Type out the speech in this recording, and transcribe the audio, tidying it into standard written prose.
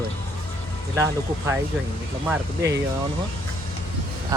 એટલે આ લોકો ફાઈ જોઈએ, એટલે મારે તો બેસી જવાનું હો.